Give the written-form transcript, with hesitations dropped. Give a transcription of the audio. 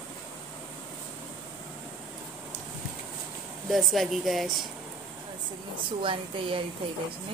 10 વાગી ગયા છે. સુવાની તૈયારી થઈ ગઈ છે.